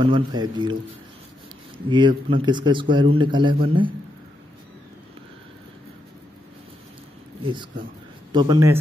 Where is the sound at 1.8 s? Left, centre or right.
Centre.